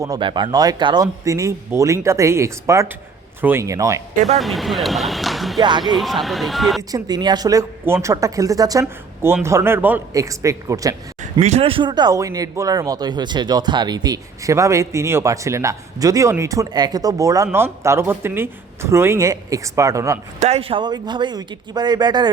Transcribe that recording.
কোনো ব্যাপার নয়, কারণ তিনি বোলিংটাতেই এক্সপার্ট, থ্রোয়িংয়ে নয়। এবার মিঠুনের পালা। মিঠুনকে আগেই শান্ত দেখিয়ে দিচ্ছেন তিনি আসলে কোন শটটা খেলতে চাচ্ছেন, কোন ধরনের বল এক্সপেক্ট করছেন। মিঠুনের শুরুটা ওই নেট বোলারের মতোই হয়েছে যথারীতি, সেভাবে তিনিও পারছিলেন না। যদিও মিঠুন একে তো বোলার নন, তার উপর তিনি থ্রোয়িংয়ে এক্সপার্টও নন, তাই স্বাভাবিকভাবেই উইকেট কিপার এই ব্যাটারের।